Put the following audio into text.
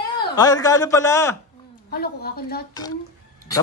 Ay, regalo pala! Akala ko akin lahat yun.